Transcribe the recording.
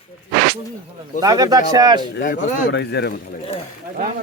দাগের দাগ শেষ।